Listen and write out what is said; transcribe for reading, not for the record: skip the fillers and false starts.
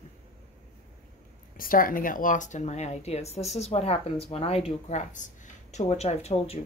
I'm starting to get lost in my ideas. This is what happens when I do crafts, to which I've told you